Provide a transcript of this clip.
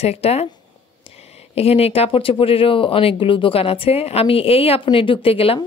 একটা। এখানে কাপড় চোপড়েরও অনেকগুলো দোকান আছে। আমি এই আপনে ঢুকতে গেলাম।